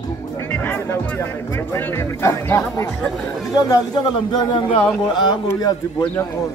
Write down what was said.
Lichanga la mtanyanga hango ya dzibonya.